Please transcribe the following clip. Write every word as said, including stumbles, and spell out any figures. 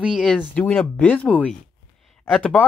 Is doing abysmally at the box.